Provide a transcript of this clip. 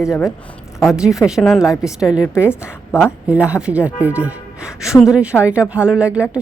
যাবেন Adri fashion and লাইফস্টাইলের page বা নীলা হাফিজার পেজে। সুন্দর এই শাড়িটা ভালো লাগলে একটা